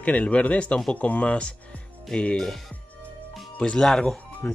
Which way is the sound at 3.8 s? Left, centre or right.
Centre.